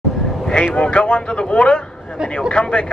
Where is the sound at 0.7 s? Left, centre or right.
Left.